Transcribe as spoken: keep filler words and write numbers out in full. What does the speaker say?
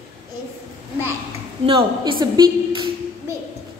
It's back. No, it's a beak. Big.